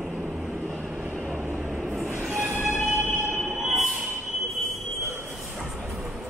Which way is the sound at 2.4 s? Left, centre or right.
Right.